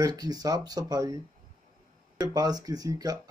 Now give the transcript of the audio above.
घर की साफ सफाई के पास किसी का।